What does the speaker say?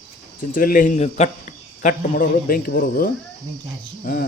ಚಿಂಚಗಲ್ಲೇ ಹಿಂಗೆ cut cut ಮಾಡೋರು, ಬೆಂಕಿ ಬರೋದು. ಬೆಂಕಿ ಹಚ್ಚಿ. ಹಾಂ.